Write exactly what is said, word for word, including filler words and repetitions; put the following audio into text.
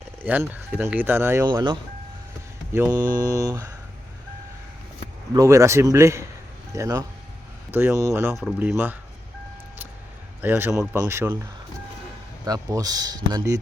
Yan, kitang-kita na yung ano, yung blower assembly. Yan oh. Ito yung ano, problema. Ayaw siyang mag-function. Tapos nandito.